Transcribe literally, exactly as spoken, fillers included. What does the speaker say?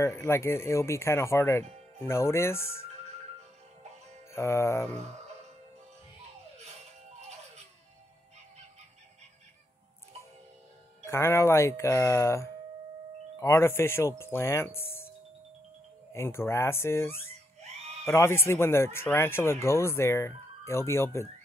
Like it, it'll be kinda hard to notice. Um, kinda like, uh, artificial plants and grasses. But obviously when the tarantula goes there, it'll be able